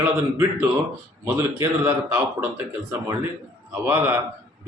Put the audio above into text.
ಹೇಳೋದನ್ನು ಬಿಟ್ಟು ಮೊದಲು ಕೇಂದ್ರದಾಗ ತಾವು ಕೊಡೋಂಥ ಕೆಲಸ ಮಾಡಲಿ. ಅವಾಗ.